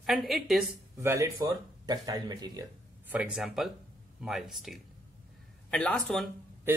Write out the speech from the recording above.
And it is valid for ductile material, for example, mild steel. And last one is